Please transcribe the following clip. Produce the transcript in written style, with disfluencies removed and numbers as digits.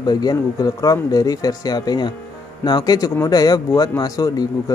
bagian Google Chrome dari versi HP-nya. Nah, oke, cukup mudah ya buat masuk di Google.